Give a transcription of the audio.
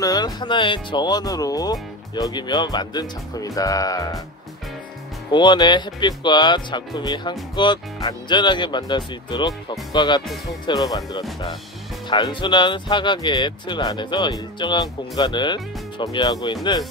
하나의 정원으로 여기며 만든 작품이다. 공원의 햇빛과 작품이 한껏 안전하게 만날 수 있도록 벽과 같은 형태로 만들었다. 단순한 사각의 틀 안에서 일정한 공간을 점유하고 있는.